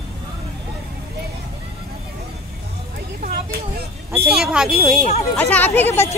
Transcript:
ये भाभी हुई। अच्छा, ये भाभी हुई। अच्छा, आप ही के बच्चे।